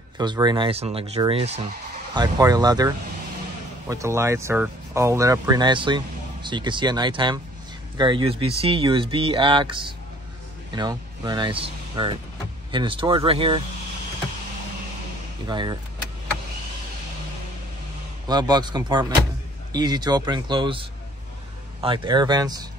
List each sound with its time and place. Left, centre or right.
0.2 s speech: centre
3.9 s speech: centre
15.4 s speech: centre
18.3 s speech: centre
21.8 s speech: centre